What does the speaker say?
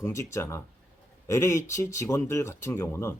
공직자나 LH 직원들 같은 경우는.